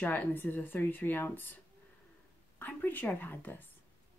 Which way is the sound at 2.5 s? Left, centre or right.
Left.